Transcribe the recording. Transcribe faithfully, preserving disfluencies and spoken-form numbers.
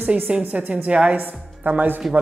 seiscentos, setecentos reais, tá mais do que